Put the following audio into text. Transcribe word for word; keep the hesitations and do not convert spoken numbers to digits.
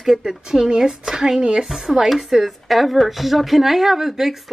Get the teeniest, tiniest slices ever. She's like, can I have a big slice?